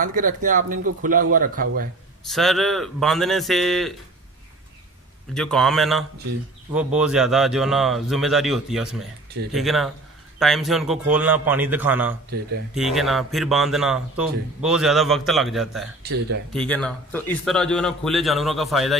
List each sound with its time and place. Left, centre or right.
0.0 s speech: right
2.2 s a man's voice: centre
5.3 s a man's voice: centre
16.0 s speech: right
16.5 s a man's voice: centre